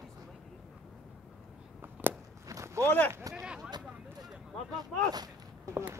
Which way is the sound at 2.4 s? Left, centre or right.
Right.